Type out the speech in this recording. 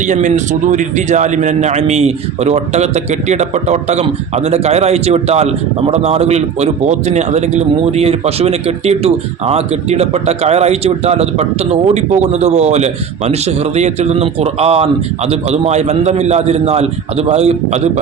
മിൻ സുദൂരി റിജാലി മിനൻ നഅമി. ഒരു ഒട്ടകത്തെ കെട്ടിയിടപ്പെട്ട ഒട്ടകം അതിന്റെ കയറയച്ചു വിട്ടാൽ, നമ്മുടെ നാടുകളിൽ ഒരു പോത്തിനെ അതല്ലെങ്കിൽ മൂരിയ ഒരു പശുവിനെ കെട്ടിയിട്ടു, ആ കെട്ടിയിടപ്പെട്ട കയറയച്ചു വിട്ടാൽ അത് പെട്ടെന്ന് ഓടിപ്പോകുന്നത് പോലെ മനുഷ്യ ഹൃദയത്തിൽ നിന്നും ഖുർആൻ അതുമായി ബന്ധമില്ലാതിരുന്നാൽ, അത്.